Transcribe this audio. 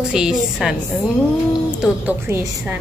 Sisan. Tutuk sisan.